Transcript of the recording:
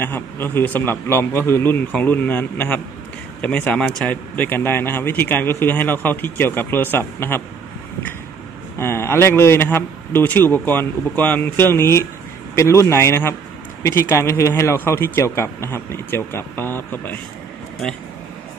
นะครับ ก็คือสำหรับ ROM ก็คือรุ่นของรุ่นนั้นนะครับ จะไม่สามารถใช้ด้วยกันได้นะครับ วิธีการก็คือให้เราเข้าที่เกี่ยวกับโทรศัพท์นะครับ อันแรกเลยนะครับ ดูชื่ออุปกรณ์อุปกรณ์เครื่องนี้เป็นรุ่นไหนนะครับ วิธีการก็คือให้เราเข้าที่เกี่ยวกับนะครับนี่เกี่ยวกับปั๊บเข้าไป เห็นไหม